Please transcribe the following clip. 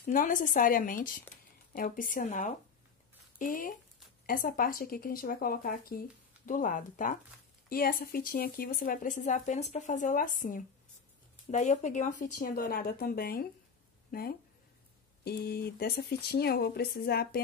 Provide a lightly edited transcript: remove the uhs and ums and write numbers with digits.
Não necessariamente, é opcional. E essa parte aqui que a gente vai colocar aqui do lado, tá? E essa fitinha aqui você vai precisar apenas pra fazer o lacinho. Daí, eu peguei uma fitinha dourada também, né? E dessa fitinha eu vou precisar apenas